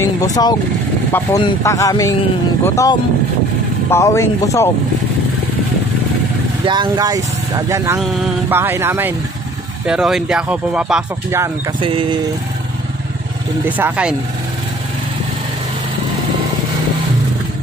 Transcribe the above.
Busog, papunta kaming gutom, pauwing busog. Diyan guys, diyan ang bahay namin. Pero hindi ako pumapasok diyan kasi hindi sa akin.